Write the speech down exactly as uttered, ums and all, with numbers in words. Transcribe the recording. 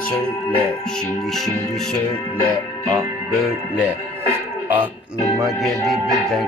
Söyle şimdi şimdi söyle a böyle. Aklıma geldi birden.